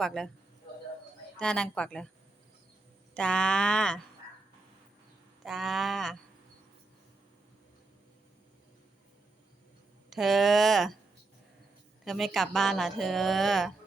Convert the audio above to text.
วักแล้ว จ้านางกวักแล้ว จ้า จ้า เธอ เธอไม่กลับบ้านเหรอเธอ?